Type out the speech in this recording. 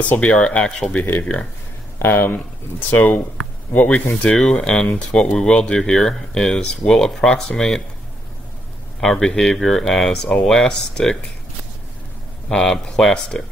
This will be our actual behavior. So what we can do and what we will do here is we'll approximate our behavior as elastic plastic.